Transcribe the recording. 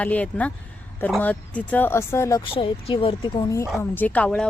आली आहेत ना, तर मग तिचं असं लक्ष आहे की वरती कोणी म्हणजे कावळा.